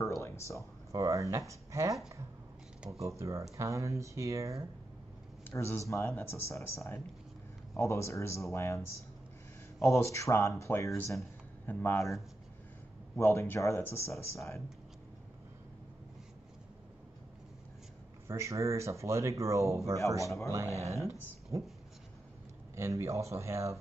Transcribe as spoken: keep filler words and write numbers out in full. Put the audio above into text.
Curling, so. For our next pack, we'll go through our commons here. Urza's Mine, that's a set aside. All those Urza lands. All those Tron players in, in Modern. Welding Jar, that's a set aside. First rare is a Flooded Grove, our first We got one of our land. lands. Oop. And we also have